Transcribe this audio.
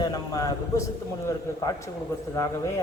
நம்ம விபசித்து முனிவருக்கு காட்சி கொடுக்கறதுக்காகவே.